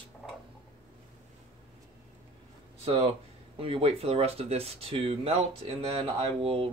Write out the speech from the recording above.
So let me wait for the rest of this to melt, and then I will